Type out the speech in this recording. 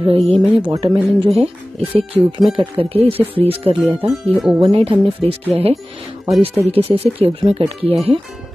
ये मैंने वाटरमेलन जो है इसे क्यूब्स में कट करके इसे फ्रीज कर लिया था। ये ओवरनाइट हमने फ्रीज किया है और इस तरीके से इसे क्यूब्स में कट किया है।